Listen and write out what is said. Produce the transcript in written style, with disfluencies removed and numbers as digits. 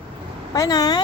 ไปไหน